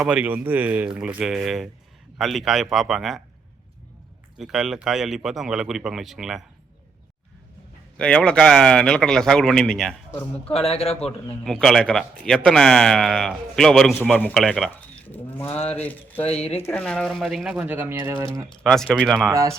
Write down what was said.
வியாபாரிகள் வந்து உங்களுக்கு அள்ளி காயை பார்ப்பாங்க. இது காயில் காய் அள்ளி பார்த்து அவங்க விலை குறிப்பாங்கன்னு வச்சுங்களேன். எவ்வளோ நிலக்கடலை சாகுபடி பண்ணியிருந்தீங்க? ஒரு 3/4 ஏக்கரா போட்டிருந்தேங்க. 3/4 ஏக்கரா. எத்தனை கிலோ வரும் சுமார் 3/4 ஏக்கரா? சுமார் இப்போ இருக்கிற நிலவரம் பார்த்தீங்கன்னா கொஞ்சம் கம்மியாக தான் வருங்க. ராசி கம்மி தானா? ராசி.